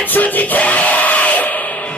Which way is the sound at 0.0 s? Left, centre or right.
Left.